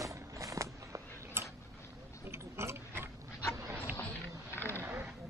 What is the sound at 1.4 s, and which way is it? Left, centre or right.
Tick-tock, right.